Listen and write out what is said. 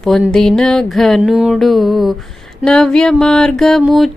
పొందిన ఘనుడు నవ్య మార్గము.